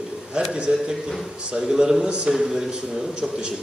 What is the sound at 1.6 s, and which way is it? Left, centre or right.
A man's voice, centre.